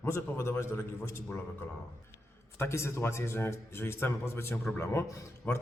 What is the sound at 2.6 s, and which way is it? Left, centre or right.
A man's voice, left.